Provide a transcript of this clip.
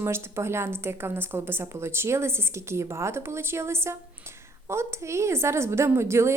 Можете поглянути, яка в нас колбаса получилася, скільки її багато получилося. От, і зараз будемо ділити.